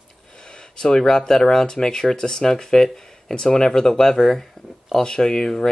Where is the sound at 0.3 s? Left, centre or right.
Centre.